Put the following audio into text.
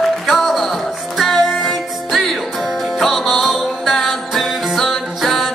Call a state steel. Come on down to the Sunshine.